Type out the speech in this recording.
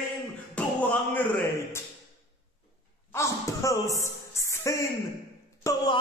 Belangrijk. Appels zijn belangrijk.